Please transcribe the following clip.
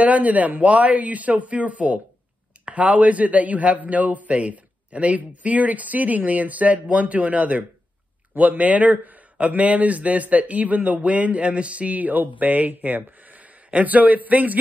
Said unto them, Why are you so fearful? How is it that you have no faith? And they feared exceedingly and said one to another, What manner of man is this that even the wind and the sea obey him? And so if things